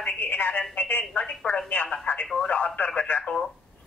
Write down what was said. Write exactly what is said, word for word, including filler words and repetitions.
एनआरएनलाई चाहिँ नजिकबाट निहाल्न थालेको र अब्जर्भ गरिरहेको।